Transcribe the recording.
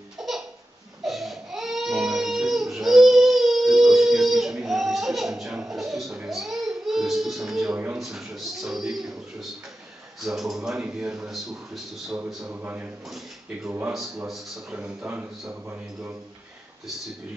Momenty, że Kościół jest niczym innym jak mistycznym dziełem Chrystusa, więc Chrystusem działającym przez całe wieki poprzez zachowywanie wierne słów Chrystusowych, zachowanie Jego łask, łask sakramentalnych, zachowanie Jego dyscypliny.